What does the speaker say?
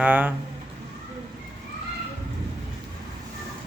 હા.